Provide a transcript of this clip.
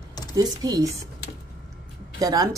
This piece that I'm